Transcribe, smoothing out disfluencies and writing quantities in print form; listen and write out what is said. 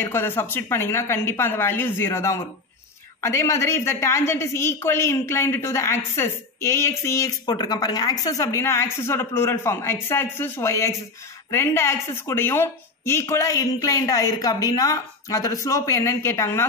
இருக்கும், அதை சப்ஸ்டியூட் பண்ணீங்கன்னா கண்டிப்பாக அந்த வேல்யூ ஜீரோ தான் வரும். அதே மாதிரி if the tangent is equally inclined to the axis, AX EX போட்டிருக்கேன் பாருங்க. ஆக்சஸ் அப்படின்னா ஆக்சஸோட plural form, X axis, Y axis, ரெண்டு ஆக்சஸ் கூடயும் ஈக்குவலாக இன்க்ளைண்ட் ஆயிருக்கு அப்படின்னா அதோட ஸ்லோப் என்னன்னு கேட்டாங்கன்னா.